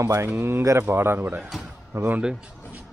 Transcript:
ഭയങ്കര പാടാണ് ഇവിടെ. അതുകൊണ്ട്.